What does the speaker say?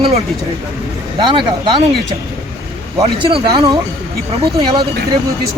వాళ్ళకి ఇచ్చారు, దానంగా ఇచ్చారు. వాళ్ళు ఇచ్చిన దానం ఈ ప్రభుత్వం ఎలా వ్యతిరేకంగా తీసుకు.